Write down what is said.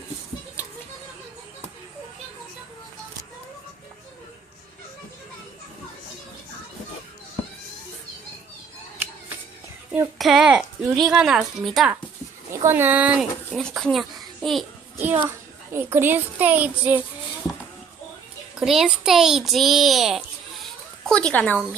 이렇게 유리가 나왔습니다. 이거는 그냥 이 그린 스테이지 코디가 나옵니다.